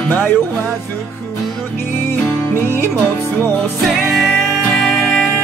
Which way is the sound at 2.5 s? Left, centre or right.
Left.